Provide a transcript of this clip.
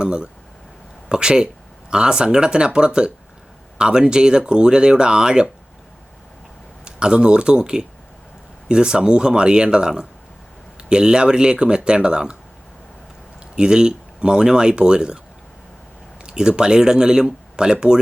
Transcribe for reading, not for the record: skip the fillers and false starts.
കാണുന്നത്. പക്ഷേ ആ സങ്കടത്തിനപ്പുറത്ത് അവൻ ചെയ്ത ക്രൂരതയുടെ ആഴം അതൊന്ന് ഓർത്തു നോക്കി. ഇത് സമൂഹം അറിയേണ്ടതാണ്, എല്ലാവരിലേക്കും എത്തേണ്ടതാണ്. ഇതിൽ മൗനമായി പോകരുത്. ഇത് പലയിടങ്ങളിലും പലപ്പോഴും.